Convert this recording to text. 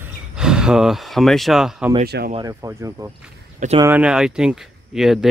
हमेशा हमेशा हमारे फ़ौजियों को। अच्छा, मैंने I think ये।